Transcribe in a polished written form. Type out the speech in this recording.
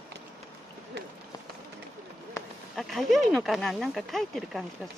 あ、かゆいのかな、なんか書いてる感じがする。